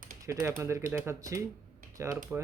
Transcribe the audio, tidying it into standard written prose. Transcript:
সেটাই আপনাদেরকে দেখাচ্ছি। 4.